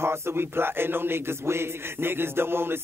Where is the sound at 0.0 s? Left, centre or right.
Right.